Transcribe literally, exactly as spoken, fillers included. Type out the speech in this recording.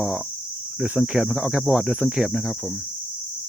โดยสังเขปนะครับเอาแค่ประวัติโดยสังเขปนะครับผม